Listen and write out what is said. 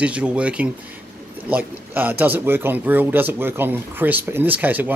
Digital working, like does it work on grill, does it work on Krisp? In this case, it